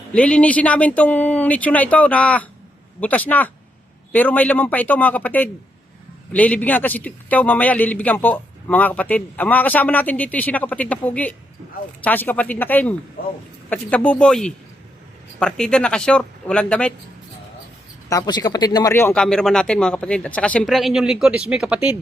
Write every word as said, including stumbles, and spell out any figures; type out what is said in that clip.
Lilinisin namin tong nicho na ito na butas na. Pero may laman pa ito, mga kapatid. Lilibigan kasi ito, mamaya lilibigan po, mga kapatid. Ang mga kasama natin dito yung sina kapatid na Pugi. Tsaka si kapatid na Kim. Kapatid na Buboy. Partida naka-short, walang damit. Tapos si kapatid na Mario, ang cameraman natin, mga kapatid. At saka siyempre ang inyong lingkod is may kapatid.